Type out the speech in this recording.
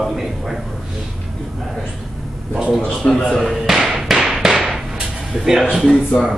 Pavimento, ecco. E con la sfilza. E con la sfilza.